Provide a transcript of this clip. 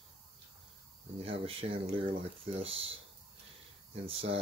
When you have a chandelier like this inside.